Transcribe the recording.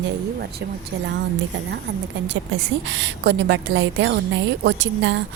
అయ్యి వర్షం వచ్చేలా ఉంది కదా, అందుకని చెప్పేసి కొన్ని బట్టలు అయితే ఉన్నాయి. వచ్చిందా?